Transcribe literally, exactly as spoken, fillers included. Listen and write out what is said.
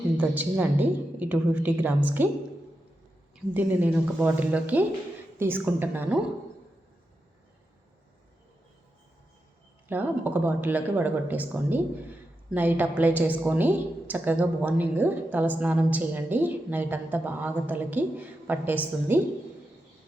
ఇంత వచ్చిందండి ఈ టూ ఫిఫ్టీ గ్రామ్స్కి. దీన్ని నేను ఒక బాటిల్లోకి తీసుకుంటున్నాను. ఇలా ఒక బాటిల్లోకి వడగొట్టేసుకోండి. నైట్ అప్లై చేసుకొని చక్కగా మార్నింగ్ తల స్నానం చేయండి. నైట్ అంతా బాగా తలకి పట్టేస్తుంది.